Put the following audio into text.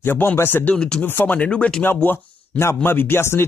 Yɛbɔ mpa sɛ deal no tumi fam a n'ani bɛtumi aboa na aboma biribi ase ne.